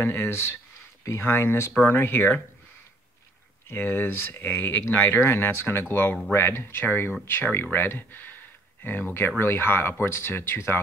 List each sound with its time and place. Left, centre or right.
0.0 s speech: left
3.6 s speech: left